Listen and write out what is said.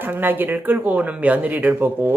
당나귀를 끌고 오는 며느리를 보고.